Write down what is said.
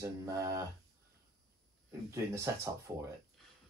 And doing the setup for it.